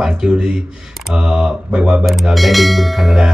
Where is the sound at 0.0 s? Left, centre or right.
Centre.